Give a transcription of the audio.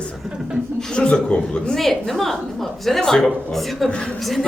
Що за комплекс? Ні, нема, вже нема. Все. Все, вже.